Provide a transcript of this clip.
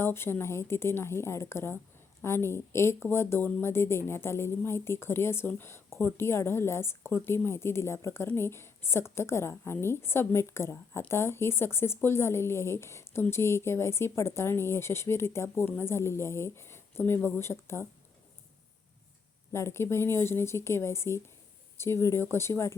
Option आहे, तिथे नाही ॲड करा आणि 1 व 2मध्ये देण्यात आलेली माहिती खरी असून खोटी आढळल्यास खोटी माहिती दिल्याप्रकरणी सक्त करा आणि सबमिट करा. आता ही सक्सेसफुल झालेली आहे. तुमची eKYC पडताळणी यशस्वीरित्या पूर्ण झालेली आहे. तुम्ही बघू शकता. लाडकी बहीण योजनेची KYCची व्हिडिओ कशी वाटली?